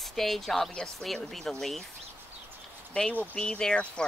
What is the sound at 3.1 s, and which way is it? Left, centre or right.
Speech, left.